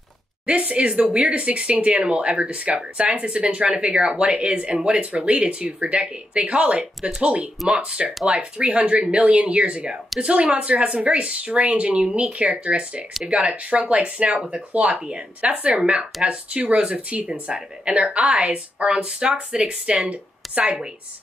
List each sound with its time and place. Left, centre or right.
0.5 s speech: right